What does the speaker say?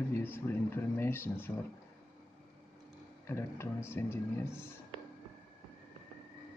Useful information for electronics engineers.